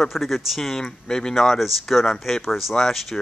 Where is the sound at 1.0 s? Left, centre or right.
Centre.